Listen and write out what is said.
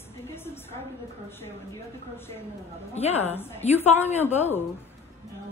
I think I subscribed to the crochet one. Do you have the crochet and then another one? Yeah. You follow me on both. No.